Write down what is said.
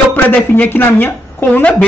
Eu predefini aqui na minha coluna B.